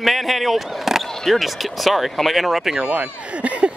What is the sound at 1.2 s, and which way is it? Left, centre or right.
Speech, centre.